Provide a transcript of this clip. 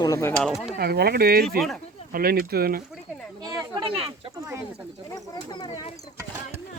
உள்ள போய் காலம். அது உலகடு ஏறிச்சு அல்ல நிறுத்துதுன்னு.